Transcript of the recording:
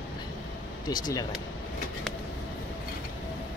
Tasty लग रहा है।